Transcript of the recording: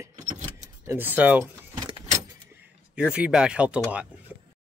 And so your feedback helped a lot.